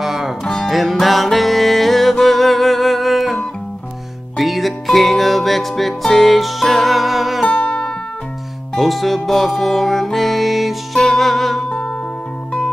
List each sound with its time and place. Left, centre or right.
0.0 s music: centre
0.4 s music: centre
7.4 s music: left
8.7 s music: centre